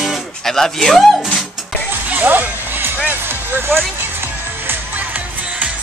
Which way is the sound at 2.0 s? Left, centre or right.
Right.